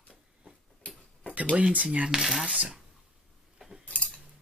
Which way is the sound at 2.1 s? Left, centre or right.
Centre.